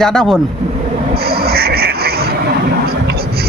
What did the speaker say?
จารย์ทั้งพุ่น